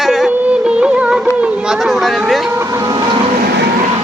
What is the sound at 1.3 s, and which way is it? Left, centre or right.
Speech, centre.